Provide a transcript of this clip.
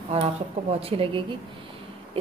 और आप सबको बहुत अच्छी लगेगी।